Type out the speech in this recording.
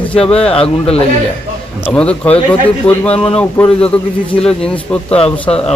হিসাবে আগুনটা লেগে যায়। আমাদের ক্ষয়ক্ষতির পরিমাণ মানে উপরে যত কিছু ছিল জিনিসপত্র।